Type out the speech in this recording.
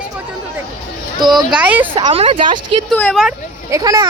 তো গাইস, আমরা জাস্ট কিন্তু এবার এখানে।